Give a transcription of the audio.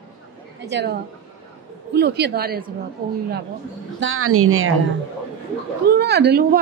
အဲကြတော့ခုလိုဖြစ်သွားတယ်ဆိုတော့ဂုဏ်ယူတာပေါ့။သားအနေနဲ့ရလားသူကဒီလိုပေါ့။